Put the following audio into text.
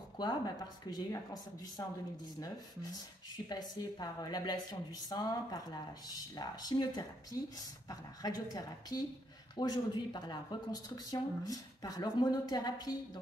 Pourquoi? Parce que j'ai eu un cancer du sein en 2019. Je suis passée par l'ablation du sein, par la chimiothérapie, par la radiothérapie, aujourd'hui par la reconstruction, par l'hormonothérapie.